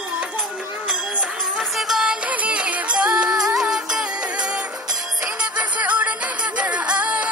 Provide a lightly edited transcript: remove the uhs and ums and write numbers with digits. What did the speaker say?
जुल्फों से बांध लिए बादल, सीने पे से उड़ने लगा।